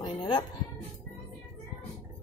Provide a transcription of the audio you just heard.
Line it up.